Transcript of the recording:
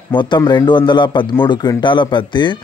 మొత్తం 213 క్వింటాల పత్తి.